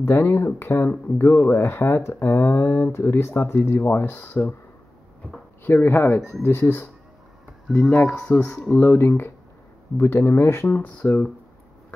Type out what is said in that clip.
Then you can go ahead and restart the device. So here you have it. This is the Nexus loading boot animation. So